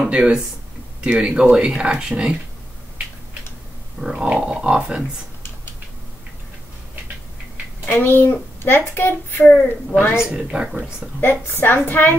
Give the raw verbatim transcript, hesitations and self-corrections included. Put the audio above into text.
Do is do any goalie action, eh? We're all offense. I mean, that's good for one. I just hit it backwards though. That sometimes.